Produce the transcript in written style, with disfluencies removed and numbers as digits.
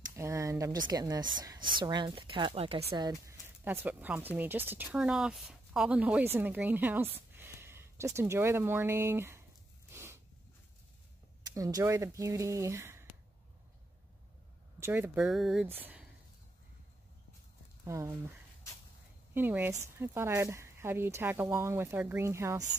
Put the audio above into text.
And I'm just getting this Cerinthe cut, like I said. That's what prompted me just to turn off all the noise in the greenhouse. Just enjoy the morning. Enjoy the beauty. Enjoy the birds. Anyways, I thought I'd have you tag along with our greenhouse.